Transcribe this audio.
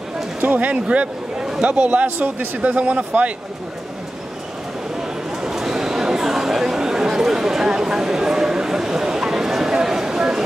Two hand grip, double lasso. This he doesn't want to fight.